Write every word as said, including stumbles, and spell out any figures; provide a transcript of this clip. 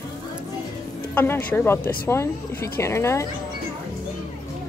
I'm not sure about this one, if you can or not.